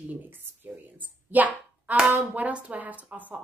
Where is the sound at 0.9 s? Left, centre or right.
Right.